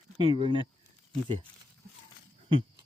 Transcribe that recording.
เบิ่งแหน่ จั่งซี้